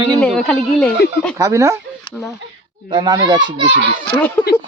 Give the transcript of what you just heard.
গিলে, ও খালি গিলে। খাবি না? না। তার নামে রাখছি বেশি দিস.